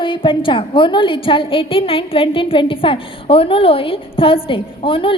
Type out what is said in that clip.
Panchang. Onul Ichal 18/9/2025. Onul Oil Thursday. Onul.